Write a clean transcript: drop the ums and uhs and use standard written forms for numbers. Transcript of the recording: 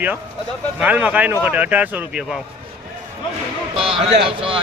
માલમાં કાંઈ ન ઘટે, 1800 રૂપિયા ભાવ.